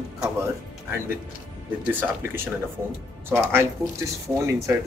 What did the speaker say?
Cover and with this application and the phone. So I'll put this phone inside.